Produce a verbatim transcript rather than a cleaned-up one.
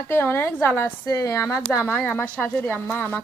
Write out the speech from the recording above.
আমাকে অনেক জ্বালাচ্ছে আমার জামাই, আমার শাশুড়ি আম্মা আমাকে।